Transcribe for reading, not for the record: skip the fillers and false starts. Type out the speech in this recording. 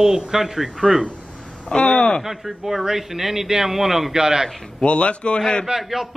Whole country crew. So whatever country boy racing, any damn one of them got action. Well, let's go ahead. Matter of fact, y'all.